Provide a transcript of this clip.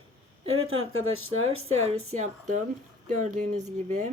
Evet arkadaşlar, servis yaptım. Gördüğünüz gibi.